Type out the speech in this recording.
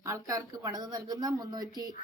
ആൾക്കാർക്ക് പണിത് നൽകുന്ന 300.